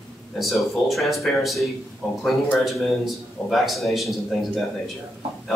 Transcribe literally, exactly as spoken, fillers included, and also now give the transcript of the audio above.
And so full transparency on cleaning regimens, on vaccinations, and things of that nature. Now,